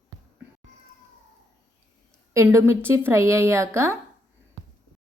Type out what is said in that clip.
ఎండుమిర్చి ఫ్రై అయ్యాక.